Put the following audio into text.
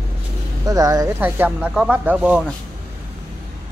Tới đời X200 đã có bát đỡ bô nè.